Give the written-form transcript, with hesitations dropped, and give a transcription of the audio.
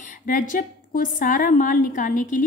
रज्जब को सारा माल निकालने के लिए।